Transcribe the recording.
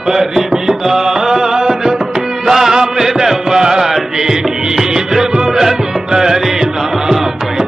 పరిమితానందామృతవారిణి Tripura Sundari.